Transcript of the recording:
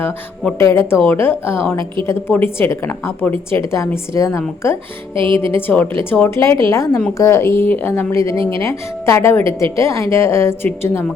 മുട്ടയുടെ തോട് ഉണക്കിയിട്ടത് പൊടിച്ചെടുക്കണം. ആ പൊടിച്ചെടുത്ത ആ മിശ്രിതം നമുക്ക് ഇതിന്റെ ചോട്ടിലായിട്ടല്ല, നമുക്ക് നമ്മളിതിനിങ്ങനെ തടവെടുത്തിട്ട് അതിന്റെ ചുറ്റും നമുക്ക്.